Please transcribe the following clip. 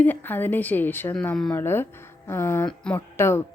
അതിന് ശേഷം നമ്മൾ മുട്ട.